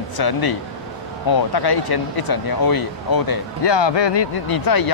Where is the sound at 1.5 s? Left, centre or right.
Left.